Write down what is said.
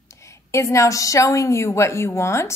is now showing you what you want.